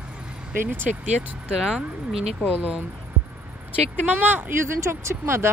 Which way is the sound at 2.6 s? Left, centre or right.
Right.